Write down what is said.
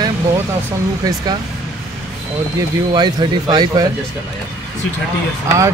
बहुत awesome look है इसका। और ये Vivo Y35 है। C30। 8।